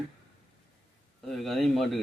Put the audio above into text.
அது கதையும் மாட்டு.